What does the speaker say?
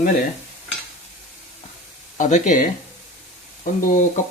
ಮೇಲೆ ಅದಕ್ಕೆ ಒಂದು ಕಪ್.